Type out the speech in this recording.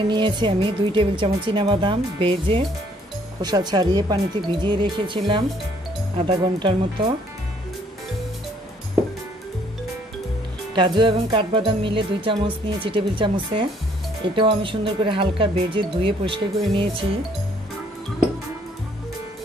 নিয়েছি আমি 2 টেবিল চামচ বাদাম ভেজে খোসা ছাড়িয়ে পানিতে ভিজিয়ে রেখেছিলাম আধা ঘন্টার মতো। কাজু এবং কাঠবাদাম মিলে 2 চামচ নিয়েছি টেবিল চামচে। এটাও আমি সুন্দর করে হালকা ভেজে ধুয়ে পরিষ্কার করে নিয়েছি।